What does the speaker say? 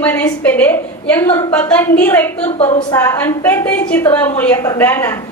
SPD yang merupakan Direktur Perusahaan PT Citra Mulia Perdana.